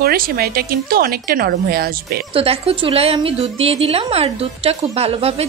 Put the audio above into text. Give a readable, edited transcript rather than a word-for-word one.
করে সেমাইটা কিন্তু অনেকটা নরম হয়ে আসবে। তো দেখো চুলায় আমি দুধ দিয়ে দিলাম, আর দুধটা খুব ভালোভাবে